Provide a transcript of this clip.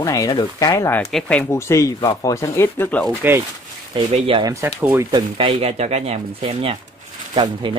Này nó được cái là cái khoen Fuji và phôi sáng ít rất là ok. Thì bây giờ em sẽ khui từng cây ra cho cả nhà mình xem nha. Cần thì nó.